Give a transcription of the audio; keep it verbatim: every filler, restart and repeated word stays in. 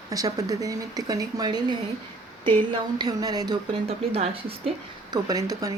अशा पद्धतीने मी ती कणिक मळलेली आहे. तेल लावून ठेवणार आहे, जोपर्यंत आपली डाळ शिजते तोपर्यंत कणिक.